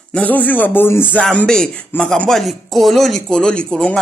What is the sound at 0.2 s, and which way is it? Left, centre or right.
Speech, left.